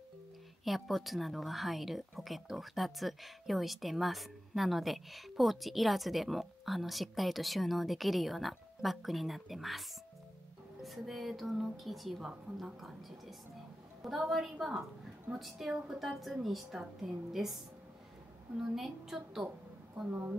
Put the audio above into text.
AirPods などが入るポケットを2つ用意してます。なので、ポーチいらずでもしっかりと収納できるようなバッグになってます。スウェードの生地はこんな感じですね。こだわりは持ち手を2つにした点です。このね、ちょっとこの